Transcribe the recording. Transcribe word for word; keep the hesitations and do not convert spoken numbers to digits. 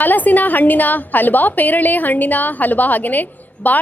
ಹಲಸಿನ ಹಣ್ಣಿನ ಹಲ್ವಾ, ಪೇರಳೆ ಹಣ್ಣಿನ ಹಲ್ವಾ, ಹಾಗೇನೆ.